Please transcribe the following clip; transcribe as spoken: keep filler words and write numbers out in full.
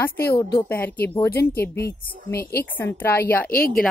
नाश्ते और दोपहर के भोजन के बीच में एक संतरा या एक गिलास।